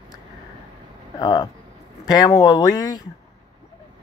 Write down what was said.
Pamela Lee.